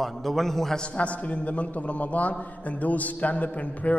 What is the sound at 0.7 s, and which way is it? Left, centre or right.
A man's voice, left.